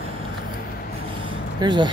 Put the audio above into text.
There's a